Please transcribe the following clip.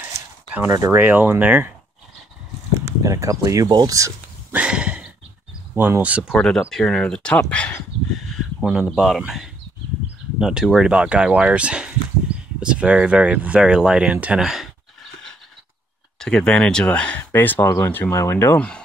Pounded a rail in there. Got a couple of U-bolts. One will support it up here near the top, one on the bottom. Not too worried about guy wires. It's a very, very, very light antenna. Took advantage of a baseball going through my window.